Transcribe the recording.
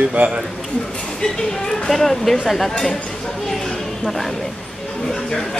Bye. Pero there's a lot eh. Marami.